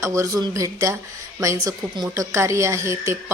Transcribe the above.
आवर्जून भेट द्या. माईंचं खूप मोठं कार्य आहे ते.